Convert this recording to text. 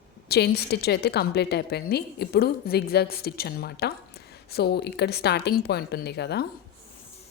Chain stitch అయితే complete అయిపోయింది. ఇప్పుడు జిగ్జాగ్ స్టిచ్ అనమాట. సో ఇక్కడ స్టార్టింగ్ పాయింట్ ఉంది కదా.